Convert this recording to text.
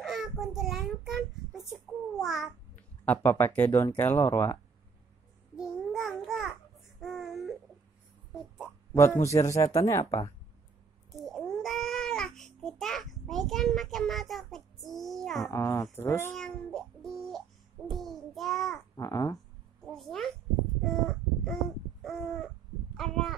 Kuntilanak kan masih kuat. Apa pakai daun kelor, Wak? Enggak. Kita, buat ngusir setannya apa? Enggak lah, kita baik kan pakai motor kecil. Terus? Yang diinjak. Terusnya ada.